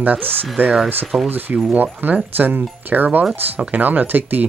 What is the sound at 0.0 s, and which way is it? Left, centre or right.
Speech, right.